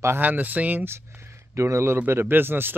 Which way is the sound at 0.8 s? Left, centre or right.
Right.